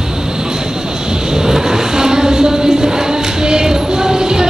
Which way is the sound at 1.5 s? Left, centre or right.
Centre.